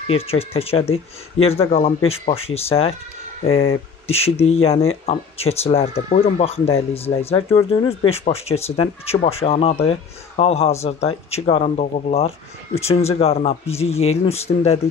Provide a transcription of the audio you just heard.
Erkək təkədir. Yerdə qalan 5 başı isə dişidir, yəni keçilərdir. Buyurun baxın dəyərli izləyicilər. Gördüyünüz 5 baş keçidən 2 başı anadır. Hal-hazırda 2 qarın doğublar. Üçüncü qarına biri yelin üstündədir.